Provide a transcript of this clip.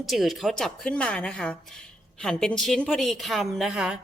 จืดเขาจับขึ้นมานะคะ หั่นเป็นชิ้นพอดีคำนะคะ